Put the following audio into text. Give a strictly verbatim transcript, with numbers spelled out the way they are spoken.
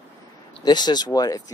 This is what it